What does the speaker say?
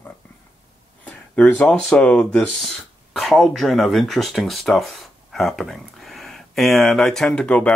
There is also this cauldron of interesting stuff happening. And I tend to go back.